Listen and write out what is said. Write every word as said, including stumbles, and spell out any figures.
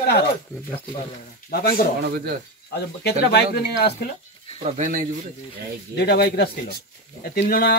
କାହାର? ବାପାଙ୍କର। ଆଉ କେତେଟା ବାଇକରେ ନେଇ ଆସିଥିଲ? ପୁରା ଭ୍ୟାନ୍ ହେଇଯିବ। ଦିଟା ବାଇକରେ ଆସିଥିଲ। ଏ ତିନି ଜଣ।